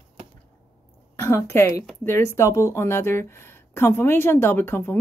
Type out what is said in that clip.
Okay, there's double another confirmation, double confirmation.